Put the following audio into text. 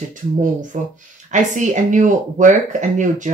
To move. I see a new work, a new job.